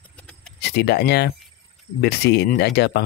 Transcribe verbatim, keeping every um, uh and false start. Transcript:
Setidaknya bersihin aja.